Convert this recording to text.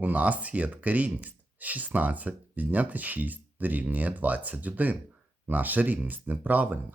У нас є така рівність. 16 відняти 6 дорівнює 21. Наша рівність неправильна.